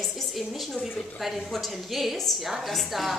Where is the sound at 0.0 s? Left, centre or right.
Centre.